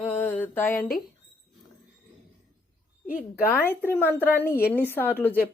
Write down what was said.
తాయండి. ఈ గాయత్రి మంత్రాన్ని ఎన్నిసార్లు.